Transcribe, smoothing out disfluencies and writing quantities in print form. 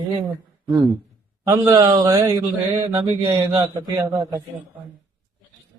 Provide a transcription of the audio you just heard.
ಅಂದ್ರ ಅವ್ರ ಇಲ್ರಿ, ನಮಗೆ ಇದಾಕತಿ ಅದಾಕತಿ ಅಂತ.